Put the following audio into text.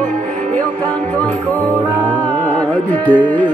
Io canto ancora di te.